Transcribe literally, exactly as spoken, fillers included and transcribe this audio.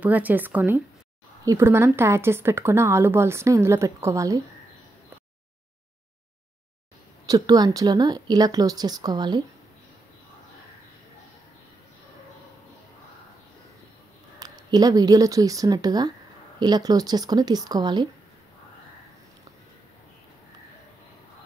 చేసుకొని ఇప్పుడు మనం తయారు చేసి పెట్టుకున్న ఆలు బాల్స్ని ఇందులో పెట్టుకోవాలి. చుట్టూ అంచులను ఇలా క్లోజ్ చేసుకోవాలి. ఇలా వీడియోలో చూపిస్తున్నట్టుగా ఇలా క్లోజ్ చేసుకొని తీసుకోవాలి.